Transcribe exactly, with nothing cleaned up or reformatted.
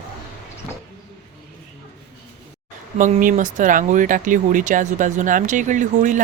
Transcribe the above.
मग मी मस्त रांगोळी टाकली होळीच्या आजूबाजूनं. आमच्या इकडली होळी.